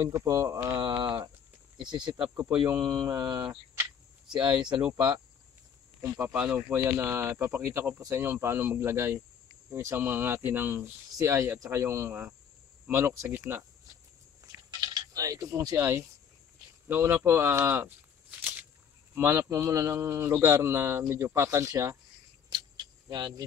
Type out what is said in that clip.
Ko po, isi-set up ko po yung CI sa lupa. Kung paano po yan, papakita ko po sa inyo kung paano maglagay yung isang mga ngati ng CI at saka yung manok sa gitna. Ito pong CI. Noong una po, manap mo muna ng lugar na medyo patag siya. Yan.